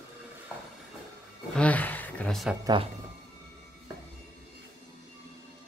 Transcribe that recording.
Ах, красота.